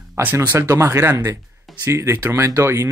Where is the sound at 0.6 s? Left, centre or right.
Right.